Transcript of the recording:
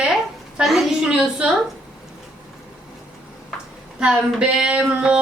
Sen ne düşünüyorsun? Pembe, mor.